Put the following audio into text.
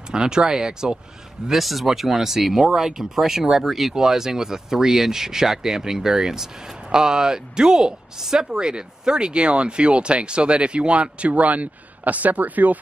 On a triaxle, this is what you want to see. MORryde compression rubber equalizing with a 3-inch shock dampening variance. Dual separated 30-gallon fuel tank, so that if you want to run a separate fuel